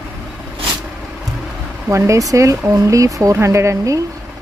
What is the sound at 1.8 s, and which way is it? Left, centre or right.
Speech, right.